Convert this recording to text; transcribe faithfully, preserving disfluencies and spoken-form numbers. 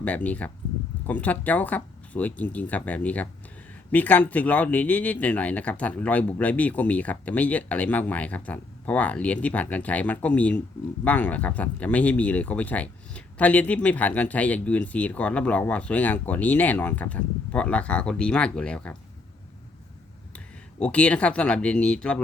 แบบนี้ครับคมชัดเจ้าครับ สวยจริง ๆ ครับแบบนี้ครับ มีการสึกหรอนิดๆหน่อยๆนะครับท่านรอยบุบรอยบี้ก็มีครับแต่ไม่เยอะอะไรมากมายครับท่านเพราะว่าเหรียญที่ผ่านการใช้มันก็มีบ้างแหละครับท่านจะไม่ให้มีเลยก็ไม่ใช่ ถ้าเหรียญที่ไม่ผ่านการใช้อย่าง ยู เอ็น ซี ก็รับรองว่าสวยงามกว่านี้แน่นอนครับท่านเพราะราคาก็ดีมากอยู่แล้วครับ โอเคนะครับสำหรับเหรียญนี้รับ